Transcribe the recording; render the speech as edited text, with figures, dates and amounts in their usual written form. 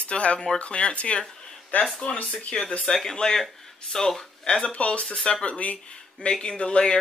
Still have more clearance here. That's going to secure the second layer. So as opposed to separately making the layer.